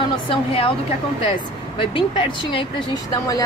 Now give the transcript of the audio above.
Noção real do que acontece. Vai bem pertinho aí pra gente dar uma olhada.